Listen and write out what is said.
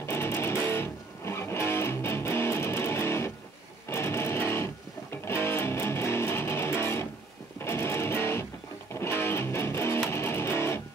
(no speech)